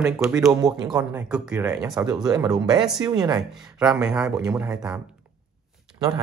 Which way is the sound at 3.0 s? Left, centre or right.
Centre.